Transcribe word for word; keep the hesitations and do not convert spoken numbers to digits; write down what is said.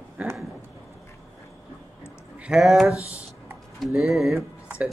হ্যাঁ, hash left.